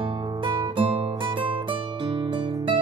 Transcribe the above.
(no speech)